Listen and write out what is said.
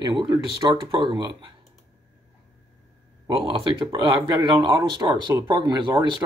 And we're going to just start the program up. Well, I think I've got it on auto start, so the program has already started.